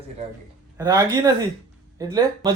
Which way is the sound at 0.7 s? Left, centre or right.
Centre.